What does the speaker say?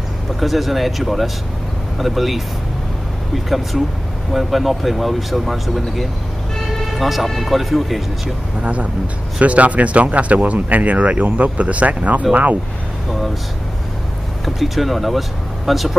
Because there's an edge about us and a belief, we've come through. When we're not playing well, we've still managed to win the game. And that's happened on quite a few occasions this year. That has happened. First half against Doncaster wasn't anything to write home about, but the second half, No. Wow. Oh, that was complete turnaround, that was. And surprising.